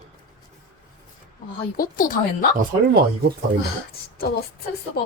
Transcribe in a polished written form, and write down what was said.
아, 이것도 당했나? 아, 설마 이것도 당했다고? 진짜 나 스트레스 받아.